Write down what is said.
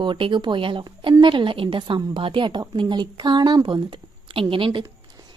കോട്ടേക്ക് പോയാലോ? എന്നാലുള്ള എന്റെ സമ്പാദ്യം കേട്ടോ നിങ്ങൾ ഈ കാണാൻ പോകുന്നത്. എങ്ങനെയുണ്ട്?